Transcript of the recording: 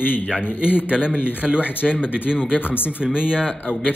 إيه؟ يعني إيه الكلام اللي يخلي واحد شايل مادتين وجايب 50% أو جايب؟